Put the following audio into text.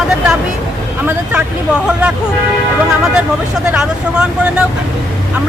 আমাদের দাবি, আমাদের চাকরি বহাল রাখুক এবং আমাদের ভবিষ্যতে রাজস্বকরণ করে নেক। আমরা।